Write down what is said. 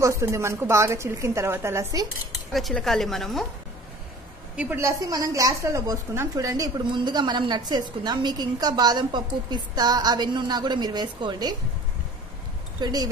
వస్తుంది మనకు బాగా చిలికిన తర్వాత లస్సీ బాగా చిలకాలి మనము. ఇప్పుడు లస్సీ మనం గ్లాసులలో పోసుకుందాం. చూడండి, ఇప్పుడు ముందుగా మనం నట్స్ వేసుకుందాం. మీకు ఇంకా బాదం పప్పు, పిస్తా అవన్నీ ఉన్నా కూడా మీరు వేసుకోండి. చూడండి.